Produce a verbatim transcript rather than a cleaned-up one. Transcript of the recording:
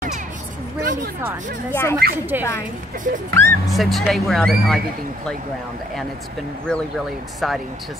It's really fun. There's yeah, so much to do. So today we're out at Ivydene Playground, and it's been really, really exciting to